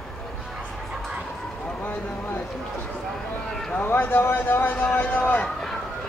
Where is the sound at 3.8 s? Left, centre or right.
Left.